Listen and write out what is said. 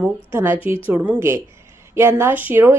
धनाजी चुडमुंगे यांना शिरोळ.